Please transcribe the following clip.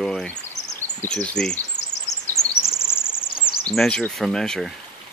Joy, which is the measure for measure.